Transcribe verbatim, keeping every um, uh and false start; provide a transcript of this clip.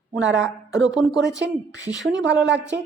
ওনারা রোপণ করেছেন, ভীষণই ভালো লাগছে।